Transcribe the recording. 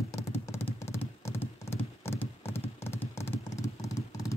(no speech)